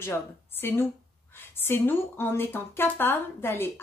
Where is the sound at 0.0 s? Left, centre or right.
Left.